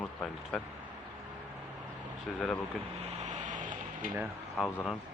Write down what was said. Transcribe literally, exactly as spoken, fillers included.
Unutmayın lütfen. Sizlere bugün yine Havza'nın.